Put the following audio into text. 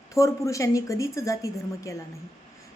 थोर पुरुषांनी कधीच जाती धर्म केला नाही.